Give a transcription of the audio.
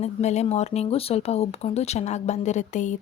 ಮೇಲೆ ಮಾರ್ನಿಂಗು ಸ್ವಲ್ಪ ಉಬ್ಕೊಂಡು ಚೆನ್ನಾಗಿ ಬಂದಿರುತ್ತೆ. ಈ.